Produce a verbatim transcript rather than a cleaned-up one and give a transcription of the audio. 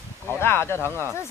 好大啊，这藤啊！